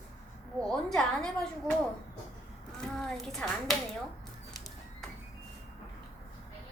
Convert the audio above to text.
뭐 언제 안 해가지고 아, 이게 잘 안 되네요.